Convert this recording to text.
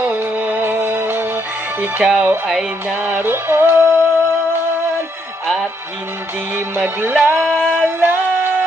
Ikaw ay naroon at hindi maglalaho.